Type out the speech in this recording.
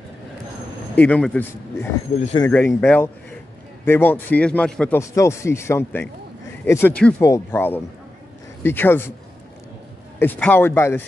Even with this, the disintegrating veil, they won't see as much, but they'll still see something. It's a twofold problem because it's powered by the